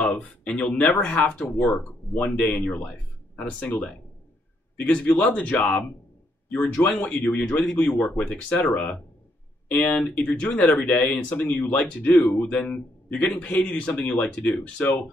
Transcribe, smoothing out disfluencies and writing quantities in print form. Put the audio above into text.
And you'll never have to work one day in your life, not a single day. Because if you love the job, you're enjoying what you do, you enjoy the people you work with, etc. And if you're doing that every day and it's something you like to do, then you're getting paid to do something you like to do. So